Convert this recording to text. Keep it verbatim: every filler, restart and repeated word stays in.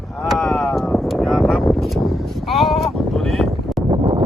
อ่าสวยงามครับ ตัวนี้